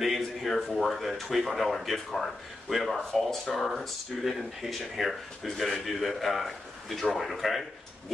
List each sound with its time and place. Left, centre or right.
0.0 s speech: centre